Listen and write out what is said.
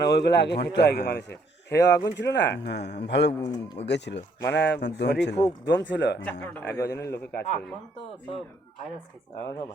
ওইগুলো আগে খেতে হয় মানুষের, খেয়েও আগুন ছিল না। হ্যাঁ, ভালো গেছিল। মানে শরীর খুব দম ছিল আগে, ওই জন্য লোকে কাজ করবে। এখন তো সব ভাইরাস খেয়েছে। এখন সব।